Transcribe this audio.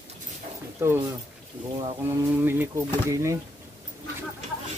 Ito, gawa ako ng mini kubo din eh.